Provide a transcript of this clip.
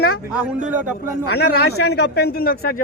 ఆ హుండీలో డబ్బులన్నీ అన్న, రాష్ట్రానికి అప్పు ఎంత ఉంది ఒకసారి?